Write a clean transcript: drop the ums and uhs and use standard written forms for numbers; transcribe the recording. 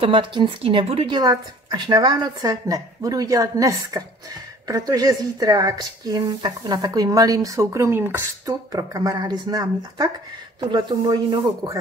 To martinský nebudu dělat až na Vánoce, ne, budu dělat dneska, protože zítra křtím na takovým malým soukromým křtu pro kamarády, známý a tak, tuhle tu moji novou kuchařku.